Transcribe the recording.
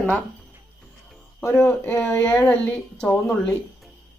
എണ്ണ, ഒരു 7 അല്ലി ചുവന്നുള്ളി.